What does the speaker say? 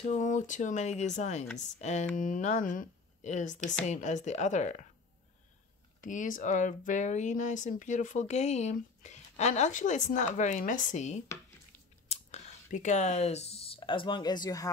Too many designs, and none is the same as the other. These are very nice and beautiful game. And actually it's not very messy, because as long as you